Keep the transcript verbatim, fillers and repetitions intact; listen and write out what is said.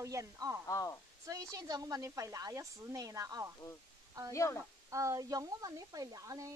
人哦。哦。所以选择我们的肥料有四年了哦。嗯。呃，有了。呃，用我们的肥料呢。